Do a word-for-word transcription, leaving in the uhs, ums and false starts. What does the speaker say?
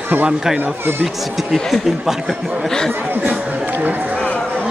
One kind of the big city in Patan.